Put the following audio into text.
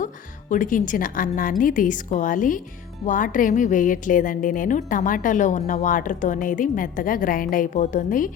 ఉడికించిన అన్నాన్ని తీసుకోవాలి. వాటర్ ఏమీ వేయట్లేదండి నేను, టమాటాలో ఉన్న వాటర్తోనే ఇది మెత్తగా గ్రైండ్ అయిపోతుంది.